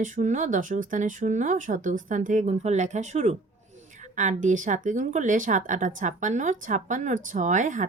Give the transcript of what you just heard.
0, দশক স্থানে 0, শতক স্থান থেকে গুণফল লেখা শুরু। 8 দিয়ে 7কে গুণ করলে 7 8 56, 56-র 6।